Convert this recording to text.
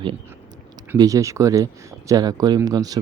বিশেষ করে যারা করিমগঞ্জ।